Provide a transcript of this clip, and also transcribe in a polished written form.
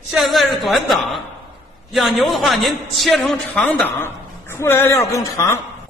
现在是短档，养牛的话，您切成长档，出来料更长。